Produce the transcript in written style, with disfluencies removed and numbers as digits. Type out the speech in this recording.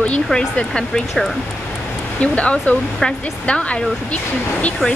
Increase the temperature. You could also press this down arrow to decrease.